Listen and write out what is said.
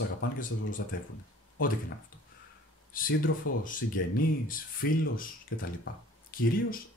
Αγαπάνε και σας προστατεύουν. Ό,τι και να είναι αυτό. Σύντροφος, συγγενής, φίλος κτλ. Κυρίως